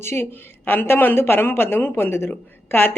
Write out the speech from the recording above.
అంతమందు పరమపదము పొందుదురు.